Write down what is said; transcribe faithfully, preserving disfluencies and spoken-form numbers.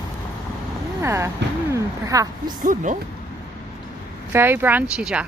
Yeah, hmm, perhaps. It's good, no? Very branchy, Jack.